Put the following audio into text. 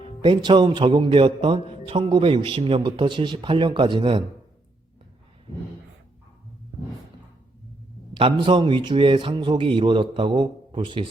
맨 처음 적용되었던 1960년부터 78년까지는 남성 위주의 상속이 이루어졌다고 볼 수 있습니다.